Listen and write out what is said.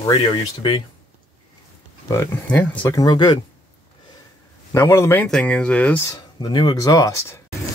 Radio used to be. But yeah, it's looking real good. Now one of the main things is the new exhaust.